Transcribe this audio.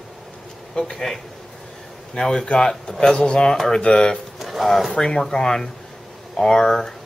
Okay, now we've got the bezels on, or the framework on our